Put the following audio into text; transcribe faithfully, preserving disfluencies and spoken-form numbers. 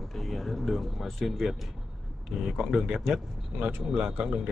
Thì đường mà xuyên Việt thì quãng đường đẹp nhất, nói chung là quãng đường đẹp.